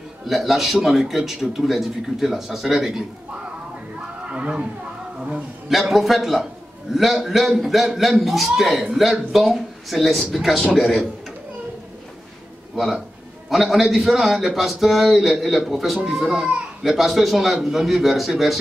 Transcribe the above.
La chose dans laquelle tu te trouves, les difficultés là, ça serait réglé. Amen. Amen. Les prophètes là, leur mystère, leur don, c'est l'explication des rêves. Voilà. On est différents, hein. Les pasteurs et les prophètes sont différents. Hein. Les pasteurs sont là, ils vous donnent des versets, versets.